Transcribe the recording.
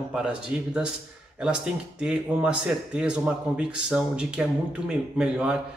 Para as dívidas, elas têm que ter uma certeza, uma convicção de que é muito melhor